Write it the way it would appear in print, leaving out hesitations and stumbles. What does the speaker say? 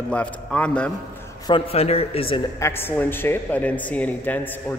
Left on them. Front fender is in excellent shape. I didn't see any dents or